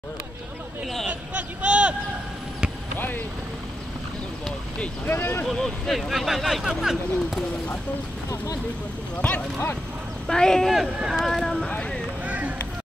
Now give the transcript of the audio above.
Baik. Alamak.